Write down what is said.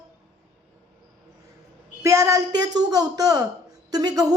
पेराल तेच उगवतं. तुम्ही गहू.